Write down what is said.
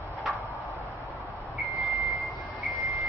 (no speech)